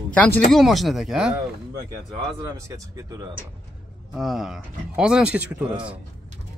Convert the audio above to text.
Kamchiligi yo'q mashinada aka, ha? Ha, umuman kamchilik. Hozir ham ishga chiqib ketaveradi. Ha. Hozir ham ishga chiqib ketaverasiz.